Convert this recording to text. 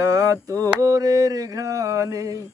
আতরের ঘ্রাণে।